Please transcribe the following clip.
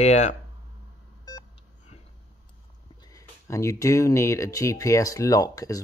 Here. And you do need a GPS lock as